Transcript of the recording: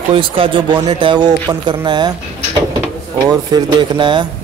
को इसका जो बोनेट है वो ओपन करना है और फिर देखना है।